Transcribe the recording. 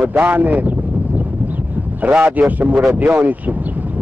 Dane, radio sam u radionicu.